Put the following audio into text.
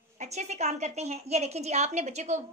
अच्छे से काम करते हैं। ये देखें जी, आपने बच्चे को।